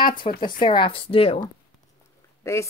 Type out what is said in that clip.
That's what the seraphs do. They